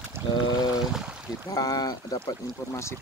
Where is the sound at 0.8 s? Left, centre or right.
Centre.